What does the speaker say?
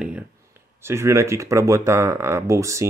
Vocês viram aqui que para botar a bolsinha